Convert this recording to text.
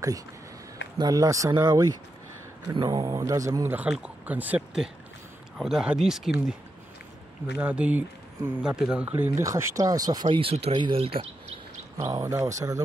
کوي، د الله ثنا وایي. نو دا زموږ د خلکو کنسپت دی او دا حدیث کې هم دی. نو دا دی دا په دغه کړي دی خشته صفایي سوترایي دلته او دا وسره.